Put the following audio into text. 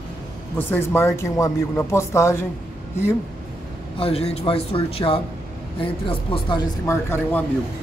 Vocês marquem um amigo na postagem e a gente vai sortear entre as postagens que marcarem um amigo.